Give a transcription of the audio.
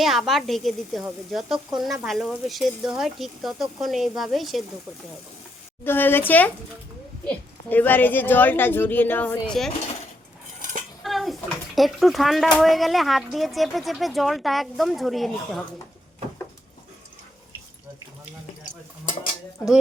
আবার ঢেকে দিতে হবে যতক্ষণ না ভালোভাবে সেদ্ধ হয়, ঠিক ততক্ষণ এইভাবেই সেদ্ধ করতে হবে। সেদ্ধ হয়ে গেছে। এবার এই যে জলটা ঝরিয়ে নেওয়া হচ্ছে। একটু ঠান্ডা হয়ে গেলে হাত দিয়ে চেপে চেপে জলটা একদম ঝরিয়ে নিতে হবে। দুই।